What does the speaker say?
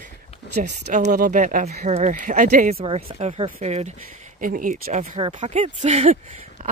Just a little bit of her, a day's worth of her food in each of her pockets.